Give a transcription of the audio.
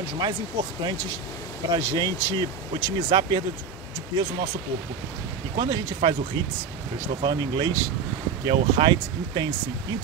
Mais importantes para a gente otimizar a perda de peso no nosso corpo. E quando a gente faz o HIIT, eu estou falando em inglês, que é o High Intensity.